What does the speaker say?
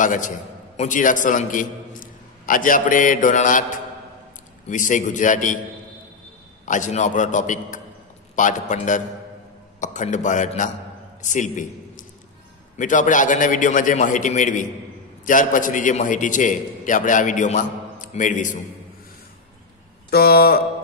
સ્વાગત છે. હું ચિરાગ સોલંકી. આજે આપણે ધોરણ 8, વિષય ગુજરાતી, આજનો આપણો ટોપિક પાઠ 15, અખંડ ભારતના શિલ્પી. મિત્રો, આપણે આગળના વિડીયોમાં જે માહિતી મેળવી ત્યાર પછીની જે માહિતી છે તે આપણે આ વિડીયોમાં મેળવીશું. તો